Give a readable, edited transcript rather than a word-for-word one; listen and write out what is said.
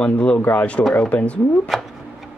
When the little garage door opens, whoop.